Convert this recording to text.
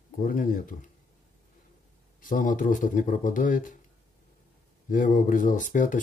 Корня нету. Сам отросток не пропадает. Я его обрезал с пятой.